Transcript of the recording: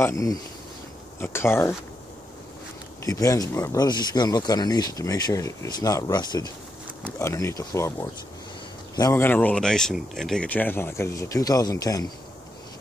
Gotten a car. Depends. My brother's just going to look underneath it to make sure it's not rusted underneath the floorboards. Now we're going to roll the dice and take a chance on it because it's a 2010.